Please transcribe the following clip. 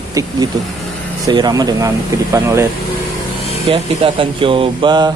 Tik gitu, seirama dengan kedipan LED. Oke, kita akan coba.